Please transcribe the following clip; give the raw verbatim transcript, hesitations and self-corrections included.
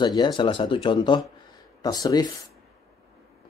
Saja salah satu contoh tasrif.